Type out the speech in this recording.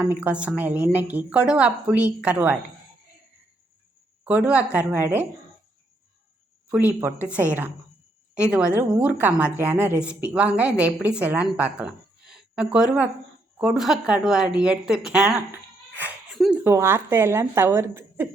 மிக்கோ சமையல். இன்றைக்கி கொடுவா புளி கருவாடு, கொடுவா கருவாடு புளி போட்டு செய்கிறோம். இது வந்து ஊறுகாய் மாதிரியான ரெசிபி. வாங்க இதை எப்படி செய்யலான்னு பார்க்கலாம். நான் கொடுவா கருவாடு எடுத்துருக்கேன். இந்த வார்த்தையெல்லாம் தவறுது.